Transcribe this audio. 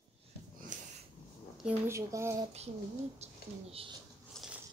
Eu vou jogar Happy Mini Games.